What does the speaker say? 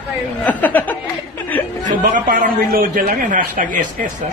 So baka parang Wilodia lang yan, #SS ha?